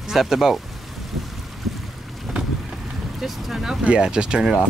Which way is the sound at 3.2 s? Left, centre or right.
Centre.